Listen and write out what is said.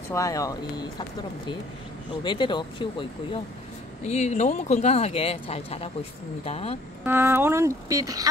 좋아요. 이 삭소롬들이 매대로 키우고 있고요. 이 너무 건강하게 잘 자라고 있습니다. 아, 오는 비 다.